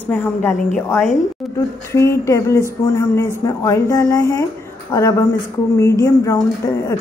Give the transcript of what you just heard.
इसमें हम डालेंगे oil. 2 to 3 table spoon हमने इसमें ऑयल डाला है और अब हम इसको मीडियम ब्राउन।